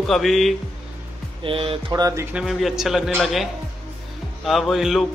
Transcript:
अभी थोड़ा दिखने में भी अच्छे लगने लगे। अब इन लोग।